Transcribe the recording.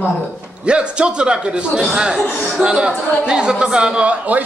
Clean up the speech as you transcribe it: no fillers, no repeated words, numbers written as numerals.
ある。 Yes, ちょっとだけですね。はい。ピザとか、美味